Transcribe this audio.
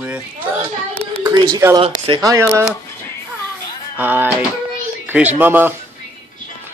With Crazy Ella. Say hi, Ella. Hi. Crazy Mama.